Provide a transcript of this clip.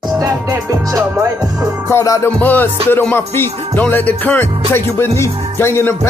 Stack that bitch up, mate. Crawled out the mud, stood on my feet. Don't let the current take you beneath. Gang in the back.